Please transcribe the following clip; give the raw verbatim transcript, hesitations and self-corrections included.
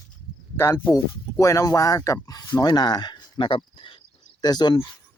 การปลูกกล้วยน้ำว้ากับน้อยนานะครับ แต่ส่วน